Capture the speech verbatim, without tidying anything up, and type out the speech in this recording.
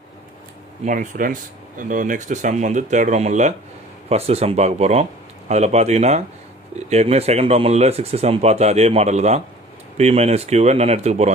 Morning students, இந்த next some வந்து third ரோமனில் first some பார்க்க போகிறோம். அதில் பார்த்தீங்கன்னா ஏற்கனவே செகண்ட் ரோமனில் சிக்ஸ்த்து சம் பார்த்த அதே மாடல் தான். பி மைனஸ் கியூவை என்னென்னு எடுத்துக்க போகிறோம்.